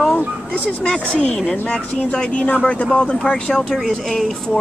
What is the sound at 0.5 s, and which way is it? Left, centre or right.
Speech, left.